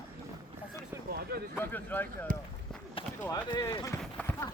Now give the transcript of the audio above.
아, 쏘리 쏘리. 더 와줘야 돼. 들어갈게요. 더 와야 돼.